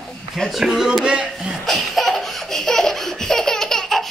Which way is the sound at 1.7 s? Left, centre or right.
Centre.